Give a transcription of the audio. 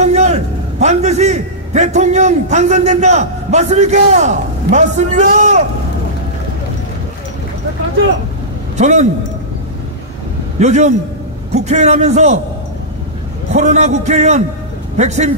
윤석열 반드시 대통령 당선된다. 맞습니까? 맞습니다. 저는 요즘 국회의원 하면서 코로나 국회의원, 백신.